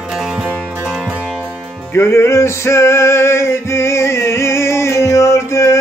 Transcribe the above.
Gönülün sevdiği yar.